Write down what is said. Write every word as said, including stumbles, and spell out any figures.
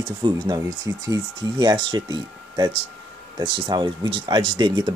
Some food. No, he's, he's, he's, he has shit to eat. That's that's just how it is. We just I just didn't get the.